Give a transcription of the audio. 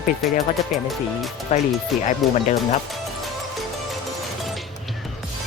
ปิดไฟเลี้ยวก็จะเปลี่ยนเป็นสีไฟหรี่สี ice blue เหมือนเดิมนะครับ